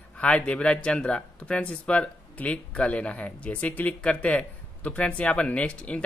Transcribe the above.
हाय देवराज चंद्रा। तो फ्रेंड्स इस पर क्लिक कर लेना है। जैसे क्लिक करते हैं तो फ्रेंड्स यहाँ पर नेक्स्ट।